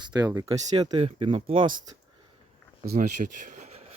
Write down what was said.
Стояли касети, пінопласт. Значить,